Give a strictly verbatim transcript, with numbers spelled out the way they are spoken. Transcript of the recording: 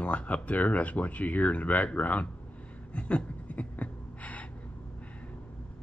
Up there, that's what you hear in the background.